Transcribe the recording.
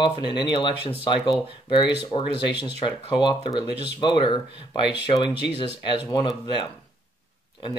Often in any election cycle, various organizations try to co-opt the religious voter by showing Jesus as one of them. And